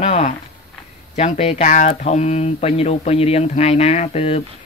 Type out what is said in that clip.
ចឹងពេលកើតធំពេញរូបពេញរាងថ្ងៃណាទើប។